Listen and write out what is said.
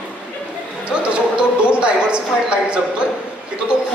तो दोन diversified life जगतोय की तो.